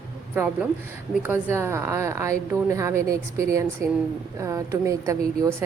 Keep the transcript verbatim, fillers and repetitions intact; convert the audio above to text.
Problem because uh, I, I don't have any experience in uh, to make the videos.